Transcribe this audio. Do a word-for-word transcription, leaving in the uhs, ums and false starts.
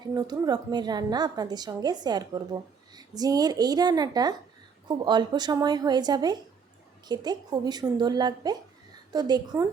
নতুন রকমের রান্না আপনাদের সঙ্গে শেয়ার করব। ঝিঙের এই রান্নাটা খুব অল্প সময় হয়ে যাবে, খেতে খুবই সুন্দর লাগবে। তো দেখুন।